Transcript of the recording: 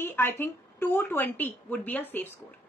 I think 220 would be a safe score.